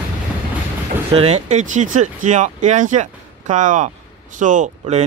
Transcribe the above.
4017次经由宜兰线开往树林。